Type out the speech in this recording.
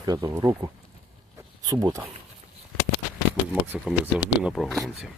П'ятого року. Субота. Ми з Максиком, як завжди, на прогулянці.